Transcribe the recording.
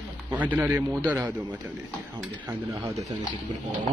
وعندنا les modèles هادوما ثاني، عندنا هذا ثاني بال orange.